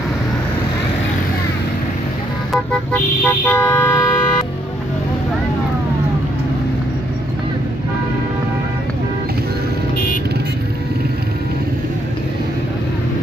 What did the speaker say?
(no speech)